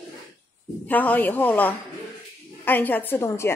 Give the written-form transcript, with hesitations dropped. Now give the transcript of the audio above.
调好以后了，按一下自动键。